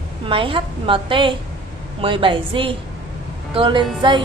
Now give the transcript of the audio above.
Máy HMT 17G, cơ lên dây.